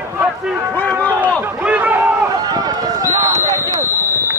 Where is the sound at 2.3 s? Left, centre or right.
Right.